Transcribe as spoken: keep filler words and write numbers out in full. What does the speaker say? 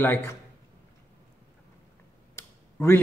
Like really.